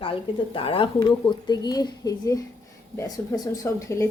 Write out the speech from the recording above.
কালকে তো তাড়াহুড়ো করতে গিয়ে এই যে বেসন ফেসন সব ঢেলে।